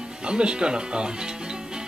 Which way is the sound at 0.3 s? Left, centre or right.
Right.